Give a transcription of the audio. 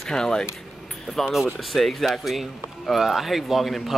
Kind of like, if I don't know what to say exactly, I hate vlogging in public.